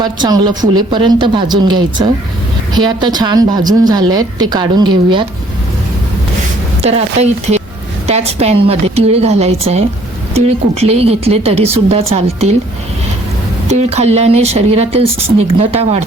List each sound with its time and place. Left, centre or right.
0.0 s speech: centre
6.8 s a woman's voice: right
13.7 s a woman's voice: right